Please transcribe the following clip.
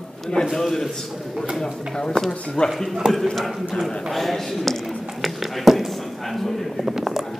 Then I know that it's working off the power source. Right. I think sometimes what they do is they